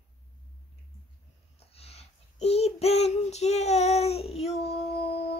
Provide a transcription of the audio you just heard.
I będzie już.